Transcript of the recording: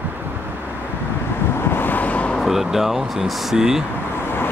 Further down, you can see.